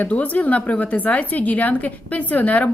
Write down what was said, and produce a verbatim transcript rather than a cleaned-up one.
Дозвіл на приватизацію ділянки пенсіонерам.